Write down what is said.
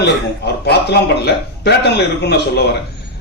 இருக்கும். அவர் பார்த்துலாம் பண்ணல, பேட்டர்ன்ல இருக்கும்னு நான் சொல்ல வரேன்.